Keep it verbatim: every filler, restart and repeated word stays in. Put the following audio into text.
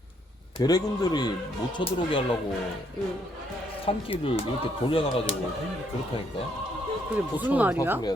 괴뢰군들이 못 쳐들어오게 하려고 응. 산길을 이렇게 돌려놔가지고 그렇다니까. 그게 무슨 말이야?